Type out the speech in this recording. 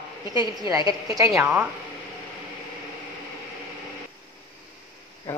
Với lại cái trái nhỏ. Rồi.